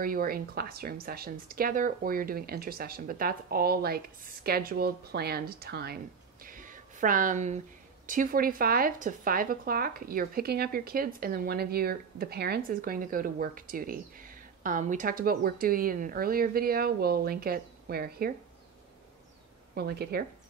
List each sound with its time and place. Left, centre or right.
0.0 s speech: right
6.4 s a sound: right
8.1 s speech: right
19.7 s speech: right